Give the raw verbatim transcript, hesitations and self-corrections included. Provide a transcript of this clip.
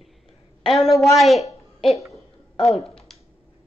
I don't know why it, oh.